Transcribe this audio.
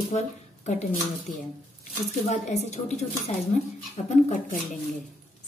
Equal cut नहीं होती है। उसके बाद ऐसे छोटी छोटी साइज में अपन कट कर लेंगे।